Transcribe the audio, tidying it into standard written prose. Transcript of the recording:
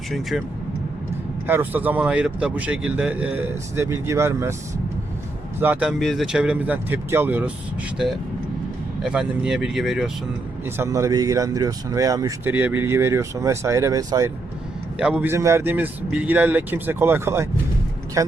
Çünkü her usta zaman ayırıp da bu şekilde size bilgi vermez. Zaten biz de çevremizden tepki alıyoruz. İşte efendim niye bilgi veriyorsun, insanları bilgilendiriyorsun veya müşteriye bilgi veriyorsun vesaire vesaire. Ya bu bizim verdiğimiz bilgilerle kimse kolay kolay kendi